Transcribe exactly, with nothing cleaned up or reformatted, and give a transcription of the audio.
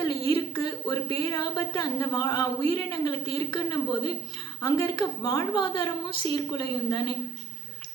இருக்குது, ஒரு பேராபத்து அந்த வா உயிரினங்களுக்கு இருக்குன்னும் போது அங்கே இருக்க வாழ்வாதாரமும் சீர்குலையும் தானே.